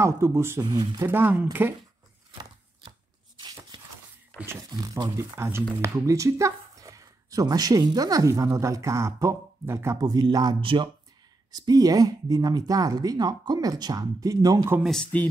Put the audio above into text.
Autobus, niente banche. Qui c'è un po' di pagine di pubblicità. Insomma, scendono, arrivano dal capo villaggio. Spie? Dinamitardi? No, commercianti non commestibili.